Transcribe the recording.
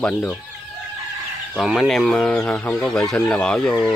Bệnh được. Còn mấy anh em không có vệ sinh là bỏ vô.